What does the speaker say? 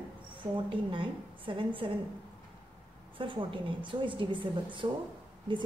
49, 7 7 for 49. So it's divisible. So this